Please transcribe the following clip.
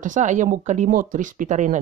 Sa ayaw mo kalimot, respetare na.